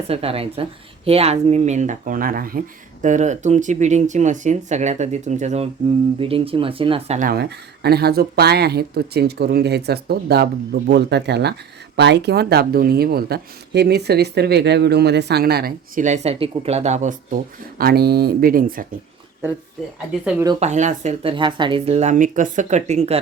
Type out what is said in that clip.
कसं करायचं हे आज मी मेन दाखवणार आहे. तर तुमची बिडिंगची मशीन, सगळ्यात आधी तुमच्याजवळ बिडिंगची मशीन असायला हवं आहे आणि हा जो पाय आहे तो चेंज करून घ्यायचा असतो. दाब बोलतात त्याला, पाय किंवा दाब दोन्हीही बोलतात. हे मी सविस्तर वेगळ्या व्हिडिओमध्ये सांगणार आहे, शिलाईसाठी कुठला दाब असतो आणि बिडिंगसाठी. तर ते आधीचा व्हिडिओ पाहिला असेल तर ह्या साडीला मी कसं कटिंग.